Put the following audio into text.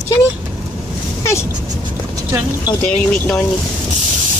Jenny. Hi. Jenny. How dare you ignore me?